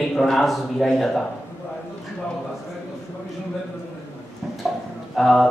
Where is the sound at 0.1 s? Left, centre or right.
Centre.